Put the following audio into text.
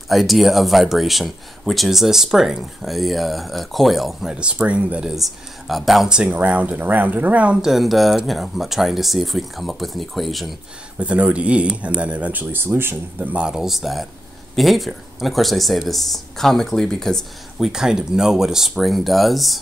idea of vibration, which is a spring, a coil, right? A spring that is bouncing around and around and around, and trying to see if we can come up with an equation with an ODE and then eventually solution that models that behavior. And of course, I say this comically because we kind of know what a spring does.